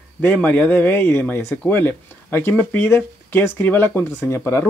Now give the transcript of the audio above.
de MariaDB y de MySQL. Aquí me pide que escriba la contraseña para root.